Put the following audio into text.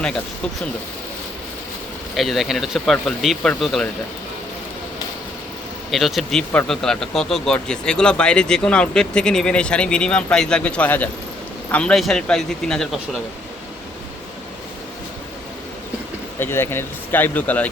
কাজ, খুব সুন্দর। এই যে দেখেন, এটা হচ্ছে purple, deep purple colour. এটা হচ্ছে ডিপ পার্পল কালারটা, কত গর্জিয়াস। এগুলো বাইরে যে কোনো আউটলেট থেকে নেবেন এই শাড়ি মিনিমাম প্রাইস লাগবে 6000। আমরা এই শাড়ির প্রাইস দিই 3500 টাকা। এই যে দেখেন, এটা sky blue colour.